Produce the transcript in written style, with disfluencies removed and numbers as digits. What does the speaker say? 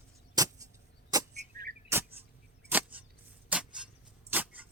(no speech)